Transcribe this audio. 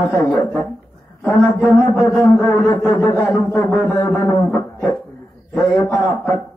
Sayyid. Sanajjhâna bhâdhân kaulâ sadhâjâ ka'dinto bâdâ è dâlem pettè' sè èparapet